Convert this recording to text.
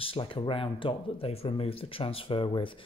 It's like a round dot that they've removed the transfer with.